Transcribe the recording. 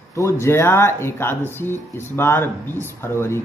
तो जया एकादशी इस बार 20 फरवरी।